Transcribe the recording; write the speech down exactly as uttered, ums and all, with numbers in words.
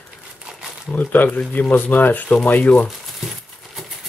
Ну и также Дима знает, что мое.